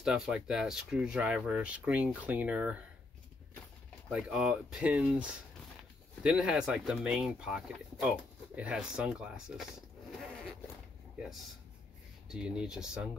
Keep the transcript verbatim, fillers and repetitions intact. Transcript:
Stuff like that, screwdriver, screen cleaner, like all pins. Then it has like the main pocket. Oh, it has sunglasses. Yes. Do you need your sunglasses?